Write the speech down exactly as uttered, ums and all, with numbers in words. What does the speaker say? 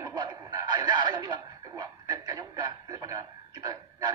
Gua gitu. Nah, akhirnya Ara yang bilang ke gua, "Dek, kayaknya udah, daripada kita nyari.